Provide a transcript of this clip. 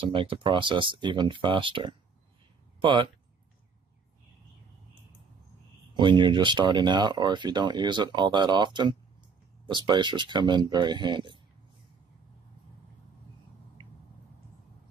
To make the process even faster. But when you're just starting out, or if you don't use it all that often, the spacers come in very handy.